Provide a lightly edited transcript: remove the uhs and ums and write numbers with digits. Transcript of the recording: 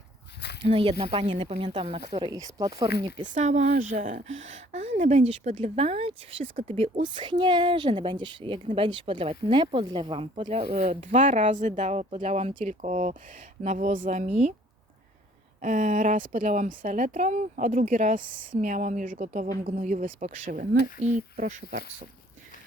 No i jedna pani, nie pamiętam, na której ich z platform, pisała, że a nie będziesz podlewać, wszystko tobie uschnie, że nie będziesz, jak nie będziesz podlewać. Nie podlewam. Dwa razy podlałam tylko nawozami. Raz podlałam saletrą, a drugi raz miałam już gotową gnojówę z pokrzywy. No i proszę bardzo.